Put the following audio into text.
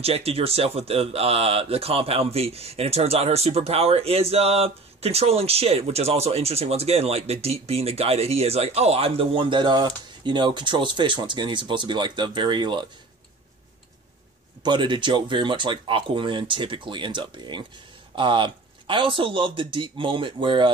Injected yourself with the Compound V, and it turns out her superpower is controlling shit, which is also interesting once again, like the Deep being the guy that he is, like, oh, I'm the one that, you know, controls fish. Once again, he's supposed to be like the very, like, butt of the joke, very much like Aquaman typically ends up being. I also love the Deep moment where